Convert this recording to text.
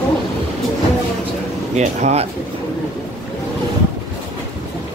Get hot.